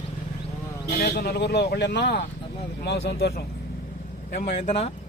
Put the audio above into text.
కనీసం నలుగురిలో ఒకళ్ళన్నా మాకు సంతోషం. ఏమ్మా ఎంతనా?